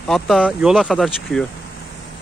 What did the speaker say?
Hatta yola kadar çıkıyor.